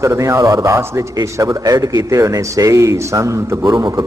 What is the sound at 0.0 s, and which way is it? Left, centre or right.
A man's voice, right.